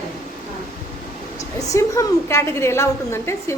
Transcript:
సింహం కేటగిరీ ఎలా ఉంటుందంటే,